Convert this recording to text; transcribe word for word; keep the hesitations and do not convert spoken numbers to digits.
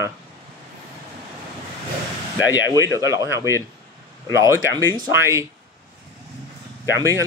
Để giải quyết được cái lỗi hao pin. Lỗi cảm biến xoay, cảm biến ánh.